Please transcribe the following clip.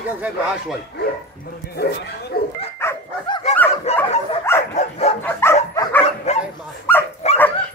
غايب معاه شوية. غايب معاه.